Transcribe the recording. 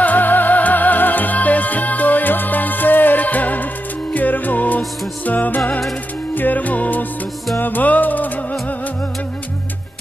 Te siento yo tan cerca, qué hermoso es amar, qué hermoso es amar.